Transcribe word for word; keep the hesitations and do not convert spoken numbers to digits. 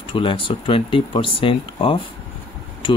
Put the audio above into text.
two lakhs. So twenty percent of two.